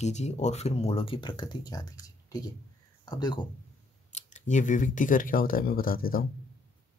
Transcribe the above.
कीजिए और फिर मूलों की प्रकृति ज्ञात कीजिए। ठीक है, अब देखो ये विविक्तीकरण क्या होता है मैं बता देता हूँ।